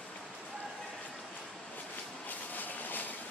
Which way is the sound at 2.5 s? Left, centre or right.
Left.